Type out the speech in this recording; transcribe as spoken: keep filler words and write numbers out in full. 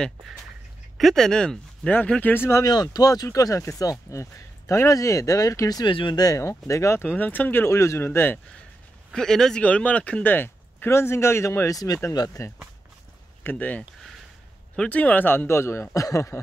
그때는 내가 그렇게 열심히 하면 도와줄 거라 생각했어. 응. 당연하지. 내가 이렇게 열심히 해주는데, 어? 내가 동영상 천 개를 올려주는데 그 에너지가 얼마나 큰데, 그런 생각이 정말 열심히 했던 것 같아. 근데 솔직히 말해서 안 도와줘요.